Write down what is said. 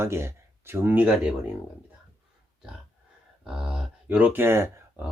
정리가 돼 버리는 겁니다. 자, 이렇게.